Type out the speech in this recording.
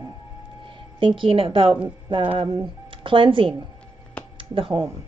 Thinking about cleansing the home.